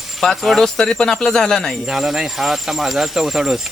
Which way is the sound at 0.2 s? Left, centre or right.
Centre.